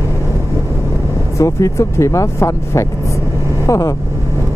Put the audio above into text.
So viel zum Thema Fun Facts.